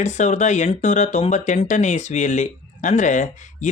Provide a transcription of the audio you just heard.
2898ನೇ ಇಸ್ವಿಯಲ್ಲಿ, ಅಂದರೆ.